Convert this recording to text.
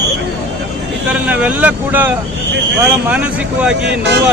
ಈ ಥರ ನಾವೆಲ್ಲ ಕೂಡ ಬಹಳ ಮಾನಸಿಕವಾಗಿ ನೋವು.